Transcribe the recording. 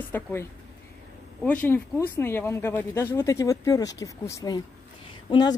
Такой. Очень вкусный, я вам говорю. Даже вот эти вот перышки вкусные. У нас.